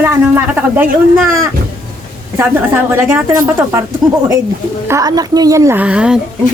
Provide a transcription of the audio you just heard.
Wala, ano, makita ko, gayon na. Sabi ng asawa ko, lagyan natin ng bato para tumuwid. Ah, anak nyo yan lahat.